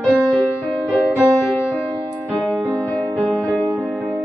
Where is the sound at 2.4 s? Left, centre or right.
Centre.